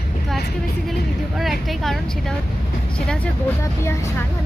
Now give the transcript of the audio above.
তো আজকে basically video করার একটাই কারণ, সেটা হচ্ছে গোদাপিয়াশাল।